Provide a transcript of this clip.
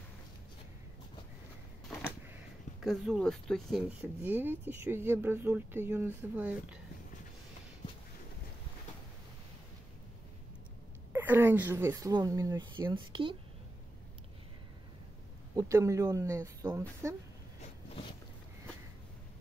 Казула 179, еще зебра Зульта ее называют. Оранжевый слон минусинский. Утомленное солнце.